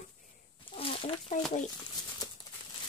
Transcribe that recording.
Oh, it looks like, wait.